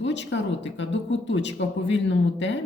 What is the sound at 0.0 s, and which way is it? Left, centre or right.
Speech, left.